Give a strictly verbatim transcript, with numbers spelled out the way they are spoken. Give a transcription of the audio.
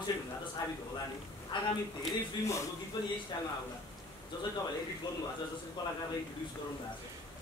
हुँदा त साबित होला नि। आगामी धेरै फिल्महरूको गीत पनि यही स्टाइलमा आउला, जसरी तपाईँहरूले एडिट गर्नुभएको छ, जसरी कलाकारलाई इन्ट्रोड्युस गराउनु भएको छ।